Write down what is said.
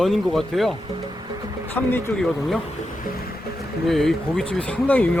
면인 것 같아요. 탑리 쪽이거든요. 근데 여기 고깃집이 상당히 유명.